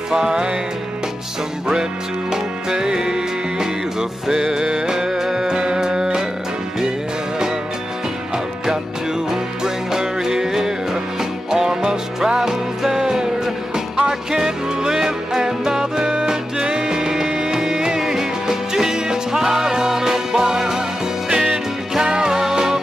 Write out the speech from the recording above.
Find some bread to pay the fare. Yeah, I've got to bring her here or must travel there. I can't live another day. Gee, it's hard on a boy in California.